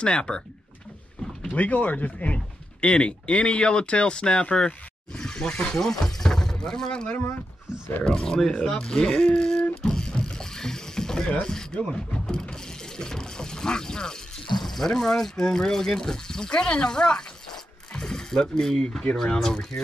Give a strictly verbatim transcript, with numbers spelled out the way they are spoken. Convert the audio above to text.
Snapper. Legal or just any? Any. Any yellowtail snapper. Muscle to him. Let him run, let him run. Sarah on it again. Yeah, that's a good one. Let him run and then reel against him. I'm good in the rocks. Let me get around over here.